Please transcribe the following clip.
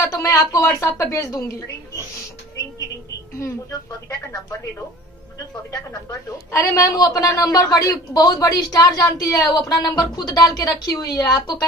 तो मैं आपको व्हाट्सएप पे भेज दूंगी। रिंकी, रिंकी, रिंकी, मुझे उस बबीता का नंबर दे दो, मुझे उस बबीता का नंबर दो। अरे मैम, वो अपना नंबर बड़ी बहुत बड़ी स्टार जानती है, वो अपना नंबर खुद डाल के रखी हुई है। आपको।